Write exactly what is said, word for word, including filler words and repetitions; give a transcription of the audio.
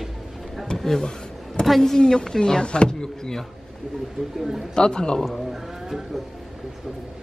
얘 봐. 반신욕 중이야. 아, 반신욕 중이야. 따뜻한가 봐.